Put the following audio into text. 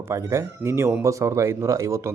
ಆಗಿದೆ. ನಿನ್ನೆ 9551.